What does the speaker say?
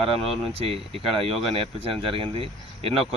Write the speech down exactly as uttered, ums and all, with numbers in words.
వారం రోజుల నుంచి ఇక్కడ యోగా నేర్పించడం జరిగింది. ఎన్నో.